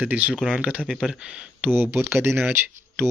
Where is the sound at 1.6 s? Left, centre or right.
Right.